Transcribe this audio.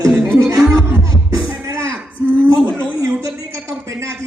ถูกต้อง ใช่ไหมล่ะ ใช่ พอคุณหนูหิวตอนนี้ก็ต้องเป็นหน้าที่